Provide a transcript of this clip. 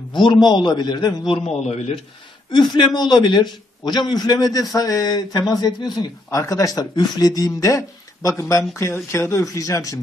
Vurma olabilir değil mi? Vurma olabilir. Üfleme olabilir. Hocam üflemede temas etmiyorsun ki. Arkadaşlar üflediğimde bakın ben bu kağıda üfleyeceğim şimdi.